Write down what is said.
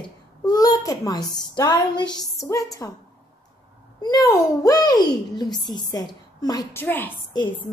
Look at my stylish sweater. No way, Lucy said. My dress is